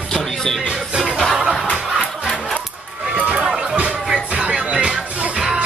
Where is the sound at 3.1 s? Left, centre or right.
Right.